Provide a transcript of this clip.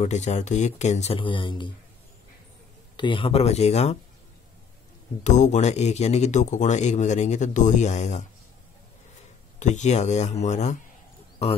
4, तो ये कैंसिल हो जाएंगे। तो यहाँ पर बचेगा 2 गुणा 1, यानी कि 2 को गुणा 1 में करेंगे तो 2 ही आएगा। तो ये आ गया हमारा।